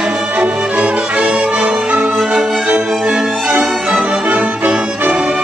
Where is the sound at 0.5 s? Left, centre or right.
Right.